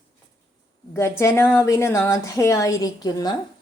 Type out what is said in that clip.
ഖജനാവിന് നാഥയായിരിക്കുന്ന.